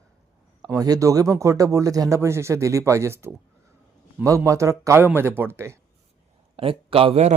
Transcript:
मग हे दोघे पण खोटं बोलले, त्यांना पण शिक्षा दिली पाहिजेच तू. मग मात्र काव्यामध्ये पडते आणि काव्या.